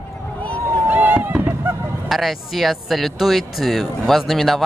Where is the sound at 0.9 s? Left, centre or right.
Right.